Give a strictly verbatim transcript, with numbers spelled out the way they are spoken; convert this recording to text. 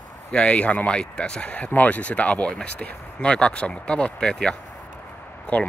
Ja ei ihan oma itteensä. Että mä olisin sitä avoimesti. Noin kaksi on mun tavoitteet ja kolmas.